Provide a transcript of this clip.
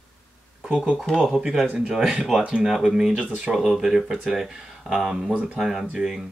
Cool, cool, cool. Hope you guys enjoyed watching that with me. Just a short little video for today. Wasn't planning on doing